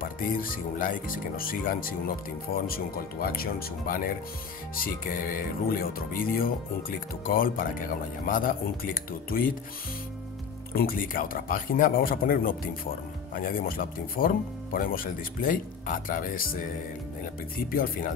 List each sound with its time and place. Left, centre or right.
0.0 s speech: left
10.7 s speech: left
17.6 s speech: left